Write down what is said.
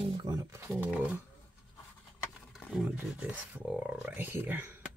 I'm going to pull, I'm going to do this floral right here.